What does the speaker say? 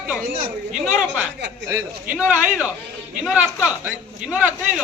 200 ರೂಪಾಯಿ, 205, 210, 215.